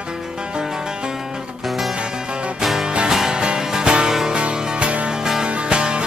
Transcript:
(no speech)